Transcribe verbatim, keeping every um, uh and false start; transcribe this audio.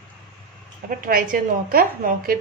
അപ്പോൾ ട്രൈ ചെയ്ത് നോക്കുക. നോക്കിയിട്ട്.